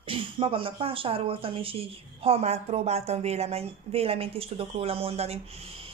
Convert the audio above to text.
Magamnak vásároltam, és így, ha már próbáltam, véleményt is tudok róla mondani.